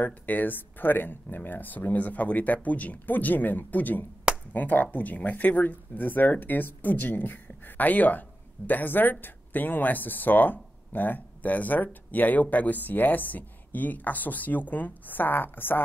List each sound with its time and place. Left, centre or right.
0.0 s speech: left